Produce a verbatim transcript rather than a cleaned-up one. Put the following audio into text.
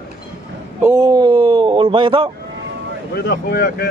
والبيضة؟ البيضة خويا كاين.